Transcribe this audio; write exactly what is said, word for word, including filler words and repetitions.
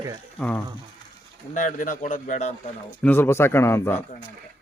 ಹಾಂ. ಇನ್ನ ಎರಡು ದಿನ ಕೊಡೋದು ಬೇಡ ಅಂತ ನಾವು. ಇನ್ನೊಂದು ಸ್ವಲ್ಪ ಸಾಕೋಣ ಅಂತ. ಸಾಕೋಣ ಅಂತ.